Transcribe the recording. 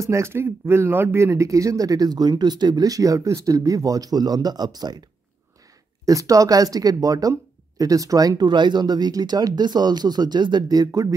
Next week will not be an indication that it is going to stay bullish. You have to still be watchful on the upside. Stochastic at bottom. It is trying to rise on the weekly chart. This also suggests that there could be